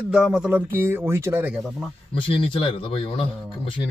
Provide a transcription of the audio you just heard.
मतलब कि वही चला रह गया था अपना। मशीन ही चला रहा था भाई वो ना। मशीन।